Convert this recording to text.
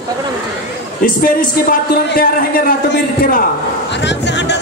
इस पेरिस के बाद तुरंत तैयार रहेंगे रातोबीर केरा।